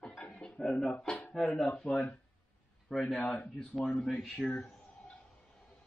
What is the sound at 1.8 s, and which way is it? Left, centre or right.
A man's voice, centre.